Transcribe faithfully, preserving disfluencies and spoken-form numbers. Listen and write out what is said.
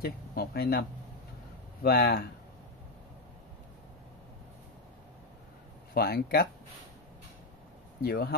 Chứ một hai năm. Và khoảng cách giữa hốc.